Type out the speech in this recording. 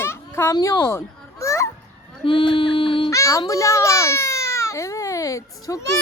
Kamyon. Ambulans. Evet. Çok güzel.